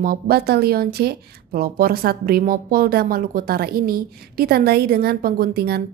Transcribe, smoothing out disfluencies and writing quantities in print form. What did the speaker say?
Batalion C, pelopor Satbrimob Polda Maluku Utara ini ditandai dengan pengguntingan.